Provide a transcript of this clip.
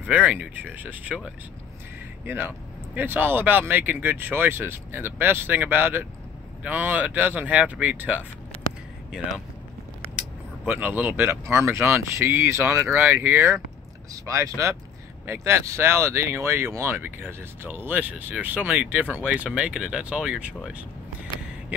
Very nutritious choice. You know, it's all about making good choices. And the best thing about it, it doesn't have to be tough. You know, we're putting a little bit of Parmesan cheese on it right here, spiced up. Make that salad any way you want it because it's delicious. There's so many different ways of making it. That's all your choice.